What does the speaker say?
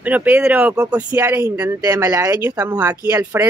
Bueno, Pedro Coco Ciares, intendente de Malagueño, estamos aquí al frente.